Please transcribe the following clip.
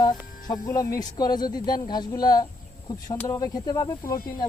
সবগুলো মিক্স করে যদি দেন ঘাসগুলা খুব সুন্দরভাবে খেতে পারবে, প্রোটিন।